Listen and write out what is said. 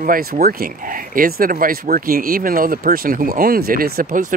Device working? Is the device working even though the person who owns it is supposed to